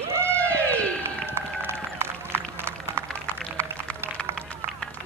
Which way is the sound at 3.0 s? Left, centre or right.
Left.